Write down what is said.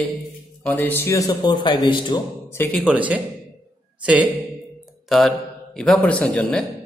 আমাদের CuSO4 5H2 সে কী করেছে? সে তার ইভাপোরেশনের জন্য।